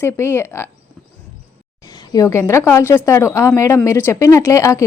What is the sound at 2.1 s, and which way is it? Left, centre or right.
A woman's voice, left.